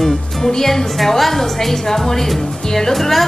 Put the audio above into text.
Muriéndose, ahogándose ahí, se va a morir. Y al otro lado.